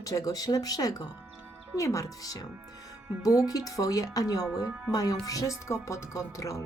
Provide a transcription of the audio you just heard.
Czegoś lepszego. Nie martw się. Bóg i Twoje anioły mają wszystko pod kontrolą.